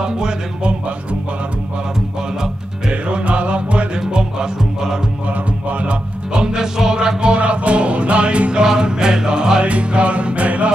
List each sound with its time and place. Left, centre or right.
2.9 s music: right
4.1 s music: right
5.7 s music: right
6.3 s music: right
8.6 s music: right
9.6 s music: right